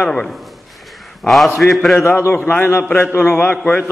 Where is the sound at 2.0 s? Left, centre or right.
Left.